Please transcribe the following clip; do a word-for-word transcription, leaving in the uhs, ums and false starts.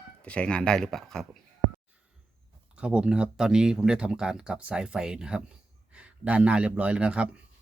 จะใช้งานได้หรือเปล่าครับผม ครับผมนะครับ ตอนนี้ผมได้ทำการกลับสายไฟนะครับ ด้านหน้าเรียบร้อยแล้วนะครับ